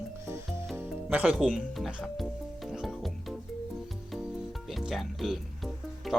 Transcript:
ไม่ค่อยคุ้มนะครับ ไม่ค่อยคุ้ม เปลี่ยนแกนอื่น ก็